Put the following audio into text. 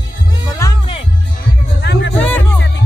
Colangre. Colangre.